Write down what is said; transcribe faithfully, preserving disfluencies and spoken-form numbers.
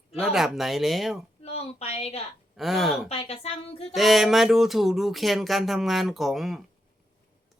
ระดับไหนแล้ว ลองไปกะ เออ ลองไปกะสั่งคือเก่า แต่มาดูถูกดูแคลนการทำงานของ